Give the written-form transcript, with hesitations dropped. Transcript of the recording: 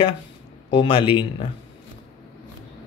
O maligna.